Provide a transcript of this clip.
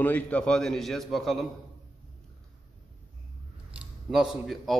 Bunu ilk defa deneyeceğiz. Bakalım nasıl bir av.